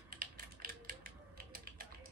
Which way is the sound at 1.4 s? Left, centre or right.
Right.